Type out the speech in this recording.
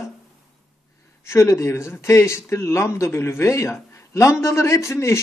Şöyle diyebilirsin. T eşittir lambda bölü V ya. Lambdaları hepsinin eşit.